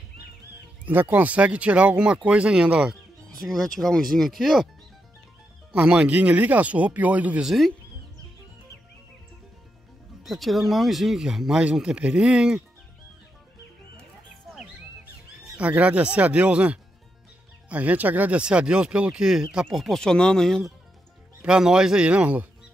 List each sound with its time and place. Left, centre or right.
0.8 s speech: right
3.3 s speech: centre
5.7 s speech: centre
7.4 s speech: centre
10.2 s speech: centre
15.5 s speech: centre
19.8 s speech: centre
21.5 s speech: centre